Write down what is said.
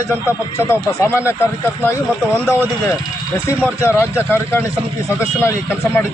ಜನತಾ ಪಕ್ಷದ ಒಬ್ಬ ಸಾಮಾನ್ಯ ಕಾರ್ಯಕರ್ತನಾಗಿ ಮತ್ತು ಒಂದು ಅವಧಿಗೆ SC Morcha ರಾಜ್ಯ ಕಾರ್ಯಕಾರಿಣಿ ಸಮಿತಿ ಸದಸ್ಯನಾಗಿ ಕೆಲಸ ಮಾಡಿ.